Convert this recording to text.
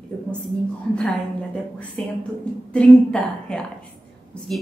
Eu consegui encontrar ele até por R$ 130. Consegui.